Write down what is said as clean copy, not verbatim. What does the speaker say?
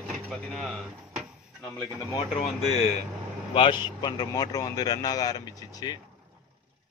பார்த்தீங்கன்னா நம்மளுக்கு இந்த மோட்டரும் வந்து வாஷ் பண்ணுற மோட்டரும் வந்து ரன் ஆக ஆரம்பிச்சிச்சு.